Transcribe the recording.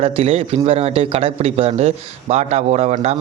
இடத்திலே பின்வருவற்றை கடைப்பிடிப்பது பாட்டா போட வேண்டாம்.